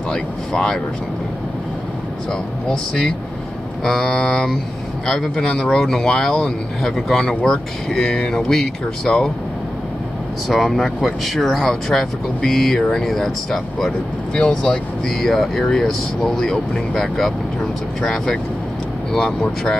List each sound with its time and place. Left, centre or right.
0.1 s speech: centre
2.7 s speech: centre
4.2 s vehicle: centre
5.0 s speech: centre
10.5 s speech: centre
14.3 s speech: centre